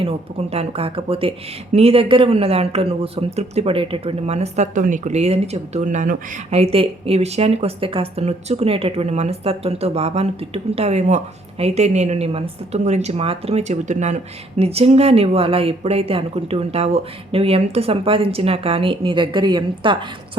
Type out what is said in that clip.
ఒప్పుకుంటాను. కాకపోతే నీ దగ్గర ఉన్న దాంట్లో నువ్వు సంతృప్తి పడేటటువంటి మనస్తత్వం నీకు లేదని చెబుతూ ఉన్నాను. అయితే ఈ విషయానికి వస్తే కాస్త నొచ్చుకునేటటువంటి మనస్తత్వంతో బాబాను తిట్టుకుంటావేమో. అయితే నేను నీ మనస్తత్వం గురించి మాత్రమే చెబుతున్నాను. నిజంగా నువ్వు అలా ఎప్పుడైతే అనుకుంటూ ఉంటావో, నువ్వు ఎంత సంపాదించినా కానీ నీ దగ్గర ఎంత